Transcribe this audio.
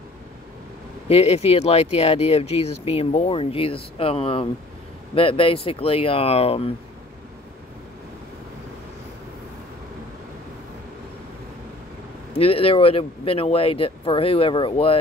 If he had liked the idea of Jesus being born, Jesus, but basically, there would have been a way for whoever it was.